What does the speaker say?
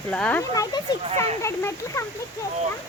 మేమైతే 600 మెట్లు కంప్లీట్ చేస్తాం.